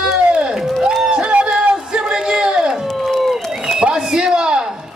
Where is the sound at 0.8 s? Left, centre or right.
Right.